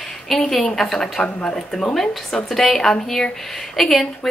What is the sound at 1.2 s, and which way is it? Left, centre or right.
Speech, left.